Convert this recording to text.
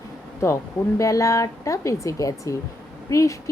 তখন বেলা 8টা বেজে গেছে। বৃষ্টি।